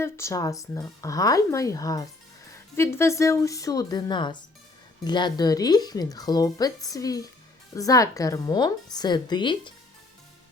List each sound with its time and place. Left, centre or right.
0.0 s speech: centre